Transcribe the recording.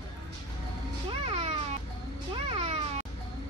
Yeah. Yeah.